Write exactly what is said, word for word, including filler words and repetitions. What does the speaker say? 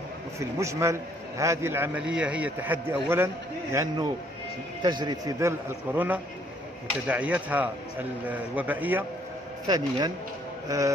وفي المجمل هذه العملية هي تحدي أولا لأنه تجري في ظل الكورونا وتداعياتها الوبائية. ثانيا.